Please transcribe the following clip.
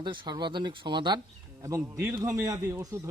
আমাদের সর্বাধুনিক সমাধান এবং দীর্ঘমেয়াদী ওষুধ।